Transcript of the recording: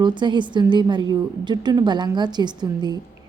ప్రోత్సహిస్తుంది మరియు జుట్టును బలంగా చేస్తుంది.